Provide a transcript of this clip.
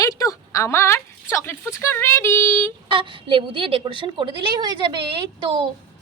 এই তো আমার চকলেট ফুচকা রেডি। লেবু দিয়ে ডেকোরেশন করে দিলেই হয়ে যাবে। এই তো।